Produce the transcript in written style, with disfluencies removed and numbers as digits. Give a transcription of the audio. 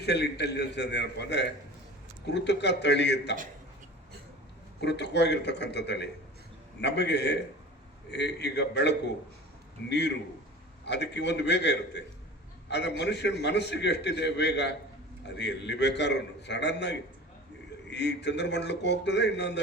Artificial intelligence ಅಂದ್ರೆ ಏನಪ್ಪ ಅಂದರೆ ಕೃತಕ ತಳಿ ಅಂತ, ಕೃತಕವಾಗಿರ್ತಕ್ಕಂಥ ತಳಿ. ನಮಗೆ ಈಗ ಬೆಳಕು, ನೀರು, ಅದಕ್ಕೆ ಒಂದು ವೇಗ ಇರುತ್ತೆ. ಆದರೆ ಮನುಷ್ಯನ ಮನಸ್ಸಿಗೆ ಎಷ್ಟಿದೆ ವೇಗ? ಅದು ಎಲ್ಲಿ ಬೇಕಾದ್ರೂ ಸಡನ್ನಾಗಿ ಈ ಚಂದ್ರಮಂಡಲಕ್ಕೆ ಹೋಗ್ತದೆ, ಇನ್ನೊಂದು.